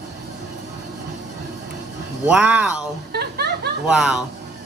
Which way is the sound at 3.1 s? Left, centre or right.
Right.